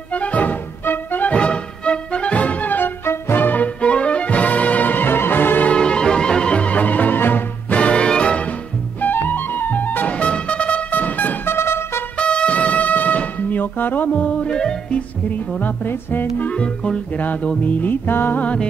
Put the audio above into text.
Mio caro amore, ti scrivo la presente col grado militare.